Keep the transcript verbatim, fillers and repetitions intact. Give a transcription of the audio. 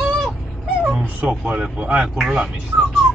Non so quale. Ah, è quello là mi sta.